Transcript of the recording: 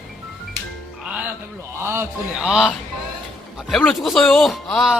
아, 배불러. 아, 죽었네. 아, 배불러 죽었어요. 아.